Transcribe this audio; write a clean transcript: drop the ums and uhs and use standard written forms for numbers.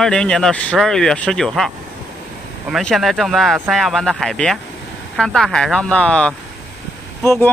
20年的12月19号，我们现在正在三亚湾的海边，看大海上的波光。